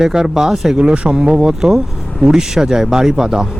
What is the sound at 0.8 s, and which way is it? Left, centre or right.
Speech, right.